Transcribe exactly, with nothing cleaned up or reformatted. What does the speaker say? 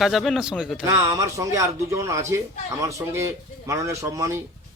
যাবেন না সঙ্গে কোথাও? না, আমার সঙ্গে আর দুজন আছে। আমার সঙ্গে মাননীয় সম্মানী।